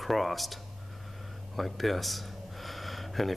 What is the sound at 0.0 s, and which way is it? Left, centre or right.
Speech, centre.